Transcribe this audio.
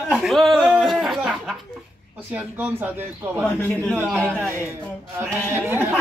Pasian kawm sa te kawm. Khen lo ta e.